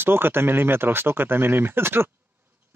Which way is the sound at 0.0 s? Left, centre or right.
Right.